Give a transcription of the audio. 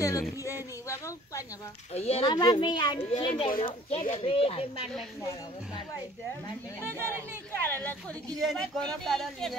Mama miya cente no, cente pe ki man me ngolo.